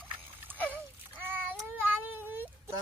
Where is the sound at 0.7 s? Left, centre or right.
Right.